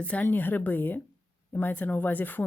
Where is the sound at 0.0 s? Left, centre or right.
Left.